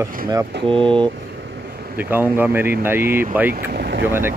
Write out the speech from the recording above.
मैं आपको दिखाऊंगा मेरी नई बाइक जो मैंने।